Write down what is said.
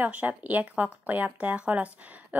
O'xshab iyak qoqib qo'yapti, xolos.